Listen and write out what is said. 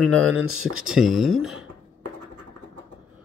29 and 16.